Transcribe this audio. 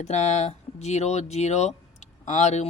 எத்தனை? 0 0 6.